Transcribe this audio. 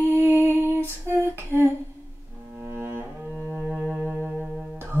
づけ。